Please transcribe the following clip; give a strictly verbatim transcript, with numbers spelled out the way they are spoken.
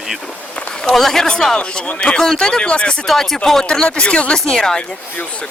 Гідру. Олег Ярославович, Що вони- вони прокоментуйте, будь ласка, внесли ситуацію по Тернопільській постанову пів обласній раді. Пів.